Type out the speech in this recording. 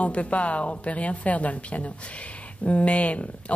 On peut rien faire dans le piano. Mais